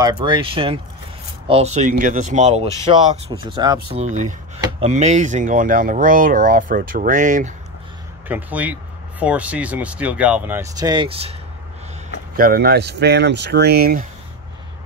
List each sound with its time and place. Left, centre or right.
0.2 s speech: centre
8.3 s speech: centre
12.4 s speech: right